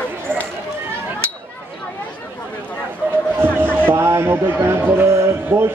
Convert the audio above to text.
Final big man voor de boys.